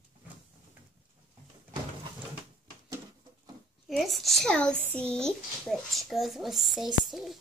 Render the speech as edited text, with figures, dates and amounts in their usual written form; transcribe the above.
Here's Chelsea, which goes with Stacey.